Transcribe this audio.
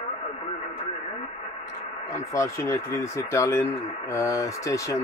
Unfortunately, this Italian station.